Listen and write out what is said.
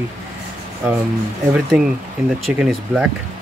Everything in the chicken is black.